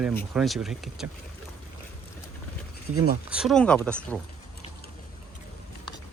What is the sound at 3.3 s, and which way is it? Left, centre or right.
Speech, centre.